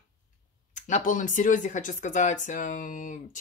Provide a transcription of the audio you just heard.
На полном серьезе хочу сказать.